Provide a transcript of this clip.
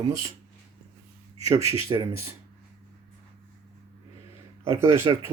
Çöp şişlerimiz. Arkadaşlar.